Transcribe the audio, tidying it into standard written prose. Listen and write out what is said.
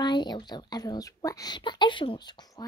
It was everyone was wet. Not everyone was crying.